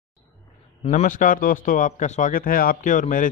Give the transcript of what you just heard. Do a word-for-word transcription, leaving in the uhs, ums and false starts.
नमस्कार दोस्तों, आपका स्वागत है आपके और मेरे।